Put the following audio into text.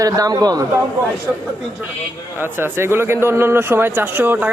দাম কম। আচ্ছা, সেগুলো কিন্তু অন্য অন্য সময় 400 টাকা।